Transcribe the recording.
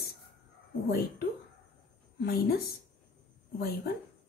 Y2 minus y1.